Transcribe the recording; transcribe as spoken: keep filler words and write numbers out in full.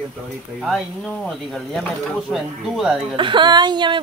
Ay, no, dígale, ya me puso en duda, dígale. Ay, ya me